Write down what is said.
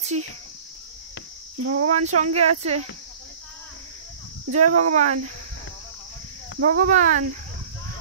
ভগবান সঙ্গে আছে। জয় ভগবান, ভগবান।